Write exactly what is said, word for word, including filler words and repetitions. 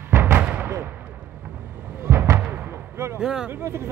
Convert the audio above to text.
Go. Yeah.